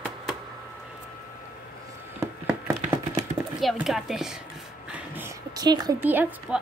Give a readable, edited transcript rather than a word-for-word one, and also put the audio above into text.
Yeah, we got this. I can't click the X button.